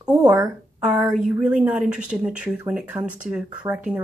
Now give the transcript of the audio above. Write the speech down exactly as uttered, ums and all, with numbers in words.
Or are you really not interested in the truth when it comes to correcting the